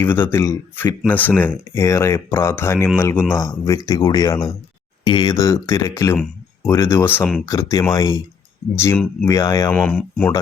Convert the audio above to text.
ജീവിതത്തിൽ ഫിറ്റ്നസിന് ഏറെ പ്രാധാന്യം നൽകുന്ന വ്യക്തി കൂടിയാണ്. ഏത് തിരക്കിലും ഒരു ദിവസം കൃത്യമായി ജിം വ്യായാമം.